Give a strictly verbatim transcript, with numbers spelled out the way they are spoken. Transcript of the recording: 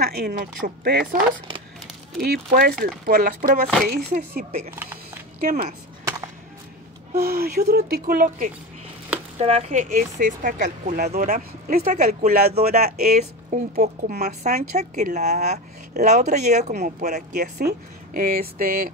En ocho pesos. Y pues por las pruebas que hice sí pega. ¿Qué más? Ay, otro artículo que traje es esta calculadora. Esta calculadora es un poco más ancha que la, la otra, llega como por aquí así. Este,